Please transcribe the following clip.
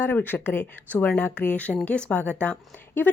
ವೀಕ್ಷಕರೇ, ಸುವರ್ಣ ಕ್ರಿಯೇಷನ್ಗೆ ಸ್ವಾಗತ.